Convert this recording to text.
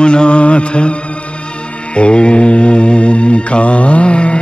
Nath Omkar.